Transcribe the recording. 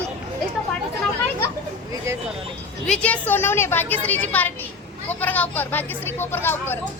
इथं पार्टीचं नाव काय ग? विजय सोनवणे. विजय सोनवणे, भाग्यश्रीची पार्टी, कोपरगावकर, भाग्यश्री कोपरगावकर.